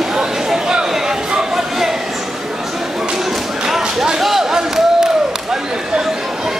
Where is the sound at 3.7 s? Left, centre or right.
Centre.